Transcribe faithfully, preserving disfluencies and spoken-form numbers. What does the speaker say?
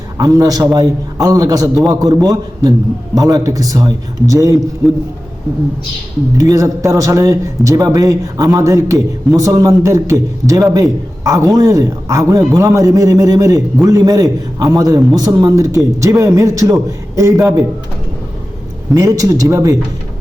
আমরা সবাই আল্লাহর কাছে দোয়া করব যেন ভালো একটা কিছু হয়। যে দুই হাজার তেরো সালে যেভাবে আমাদেরকে, মুসলমানদেরকে যেভাবে আগুনের আগুনের গোলা মেরে মেরে মেরে মেরে গুল্লি মেরে আমাদের মুসলমানদেরকে যেভাবে মেরেছিল, এইভাবে মেরেছিল যেভাবে।